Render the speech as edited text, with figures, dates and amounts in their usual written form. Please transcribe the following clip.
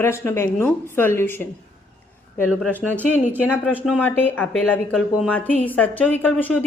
પ્રશ્ન બેંકનું સોલ્યુશન. પહેલો પ્રશ્ન છે, નીચેના પ્રશ્નો માટે આપેલા વિકલ્પોમાંથી સાચો વિકલ્પ શોધી.